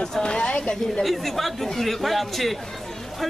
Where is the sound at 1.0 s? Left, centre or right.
Centre.